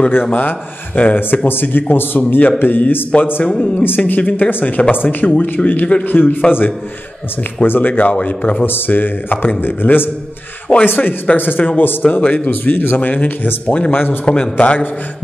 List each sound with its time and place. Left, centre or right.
0.4 s speech: left
3.4 s a man's voice: centre
3.8 s speech: left
8.1 s a man's voice: left
8.6 s a man's voice: left
12.2 s a man's voice: left
12.4 s speech: left
14.2 s a man's voice: left